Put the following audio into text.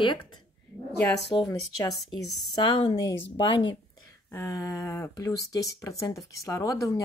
Я словно сейчас из сауны, из бани, плюс 10% кислорода у меня.